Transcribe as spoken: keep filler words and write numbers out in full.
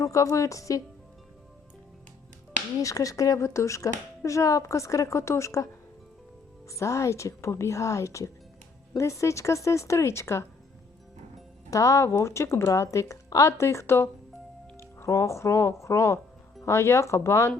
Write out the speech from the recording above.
Рукавичці. Мішка шкряботушка, жабка скрекотушка, зайчик побігайчик, лисичка сестричка та вовчик братик. А ти хто? Хро, хро, хро, а я кабан.